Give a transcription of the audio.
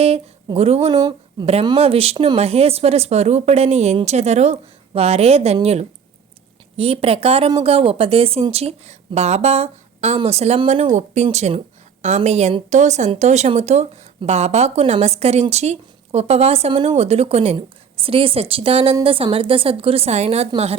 గురువును బ్రహ్మ విష్ణు మహేశ్వర స్వరూపుడని ఎంచెదరో వారే ధన్యులు. ఈ ప్రకారముగా ఉపదేశించి బాబా ఆ ముసలమ్మను ఒప్పించెను. ఆమె ఎంతో సంతోషముతో బాబాకు నమస్కరించి ఉపవాసమును వదులుకొనెను. శ్రీ సచ్చిదానంద సమర్థ సద్గురు సాయినాథ్ మహారాజ్.